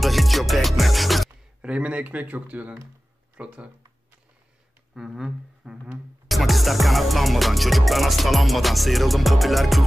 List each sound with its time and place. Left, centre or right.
0.0 s music: centre
1.3 s speech: centre
4.9 s music: centre
6.2 s music: centre